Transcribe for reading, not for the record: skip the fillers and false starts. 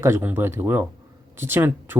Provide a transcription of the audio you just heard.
까지 공부해야 되고요. 지치면.